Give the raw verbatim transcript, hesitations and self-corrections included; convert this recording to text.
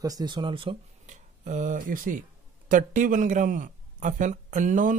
Discuss this one also. Uh, you see, thirty-one gram of an unknown.